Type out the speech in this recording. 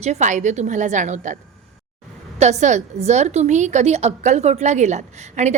फायदे तुम्हाला जाणवतात. तसंच जर तुम्ही कधी अक्कलकोटला गेलात आणि